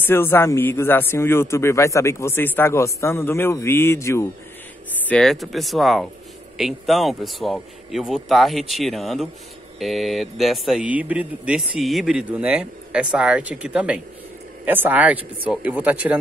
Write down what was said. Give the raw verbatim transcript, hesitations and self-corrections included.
Seus amigos, assim o youtuber vai saber que você está gostando do meu vídeo, certo, pessoal? Então, pessoal, eu vou estar retirando é, dessa híbrido, desse híbrido, né, essa arte aqui também. Essa arte, pessoal, eu vou estar tirando.